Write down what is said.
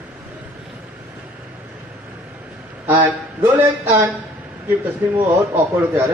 And rolling and keep the spin move और awkward होते आ रहे।